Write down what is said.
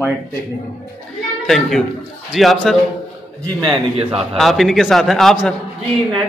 Point देखने के लिए। Thank you जी। आप सर? जी, मैं इन्हीं के साथ। आप इन्हीं के साथ हैं। आप सर? जी, मैं।